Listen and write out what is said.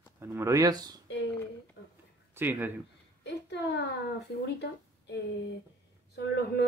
La número 10. Sí, decime. Esta figurita son los